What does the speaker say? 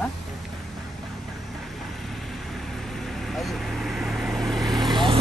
Ayo.